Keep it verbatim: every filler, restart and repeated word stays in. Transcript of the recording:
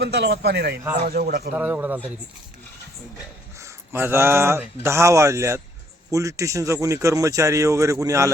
पण तलावात पाणी राहील दरवाजा उघडा करून. दरवाजा उघडा झाला तरी बी. माझा दहा वाजल्यात, पोलीस स्टेशनचा कोणी कर्मचारी वगैरे कोणी आला?